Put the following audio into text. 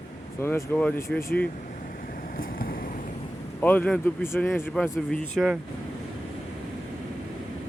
Słoneczko ładnie świeci. Odrę tu pisze, nie wiem, czy Państwo widzicie.